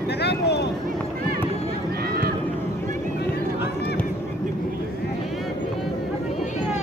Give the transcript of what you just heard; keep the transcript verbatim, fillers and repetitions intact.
¡Llegamos!